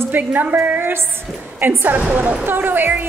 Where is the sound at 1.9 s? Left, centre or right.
Right.